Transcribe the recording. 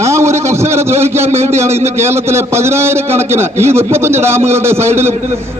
ആ ഒരു കർഷകരെ ദ്രോഹിക്കാൻ വേണ്ടിയാണ് ഇന്ന് കേരളത്തിലെ പതിനായിരക്കണക്കിന് ഈ 35 ഡാമുകളുടെ സൈഡിലും.